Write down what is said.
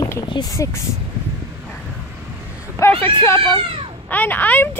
He's 6. Perfect couple. And I'm